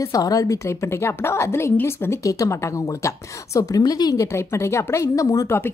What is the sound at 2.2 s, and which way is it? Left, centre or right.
A woman's voice, left.